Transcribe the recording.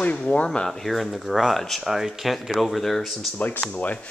Warm out here in the garage. I can't get over there since the bike's in the way.